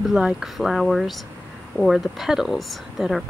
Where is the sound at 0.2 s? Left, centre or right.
Centre.